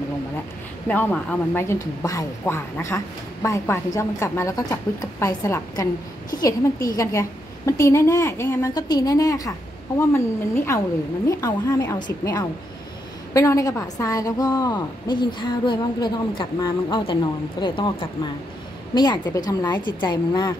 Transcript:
ลงมาแล้วแม่อ้อมเอามันไว้จนถึงบ่ายกว่านะคะบ่ายกว่าถึงจะเอามันกลับมาแล้วก็จับวิกกลับไปสลับกันขี้เกียจให้มันตีกันแกมันตีแน่ๆยังไงมันก็ตีแน่ๆค่ะเพราะว่ามันไม่เอาเลยมันไม่เอา5ไม่เอา10ไม่เอา ไปนอนในกระบะทรายแล้วก็ไม่กินข้าวด้วยมันก็เลยต้องเอามันกลับมามันเอาแต่นอนก็เลยต้องเอากลับมา ไม่อยากจะไปทำร้ายจิตใจมันมาก